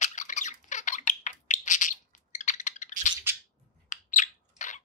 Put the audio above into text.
(no speech)